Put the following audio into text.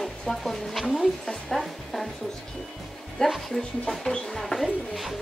Флакон номерной, состав французский. Запахи очень похожи на брендовые.